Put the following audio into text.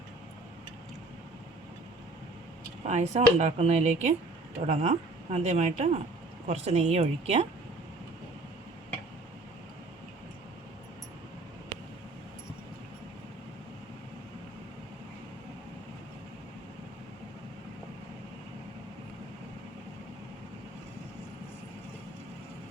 പായസം ഉണ്ടാക്കുന്നതിലേക്ക് തുടങ്ങാം. ആദ്യമായിട്ട് കുറച്ച് നെയ്യ് ഒഴിക്കുക.